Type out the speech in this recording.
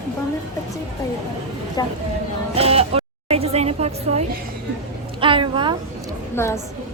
Bana Gel. Orayı Zeynep Aksoy. Erva. Naz.